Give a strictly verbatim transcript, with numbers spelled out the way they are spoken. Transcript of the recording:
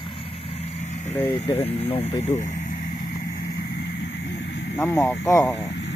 เลยเดินลงไปดู น้ำหมอกก็